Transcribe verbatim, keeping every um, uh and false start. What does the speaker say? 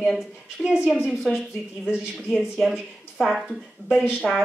Experienciamos emoções positivas e experienciamos, de facto, bem-estar.